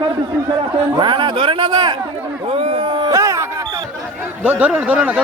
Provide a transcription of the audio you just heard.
না না, ধরে না দা। ধরো না, ধরো না।